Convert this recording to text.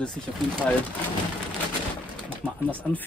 Es sich auf jeden Fall nochmal anders anfühlen.